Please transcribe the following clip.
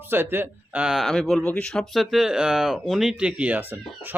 সবচাইতে আমি বলবো কি সবচাইতে উনি টেকিয়ে আছেন।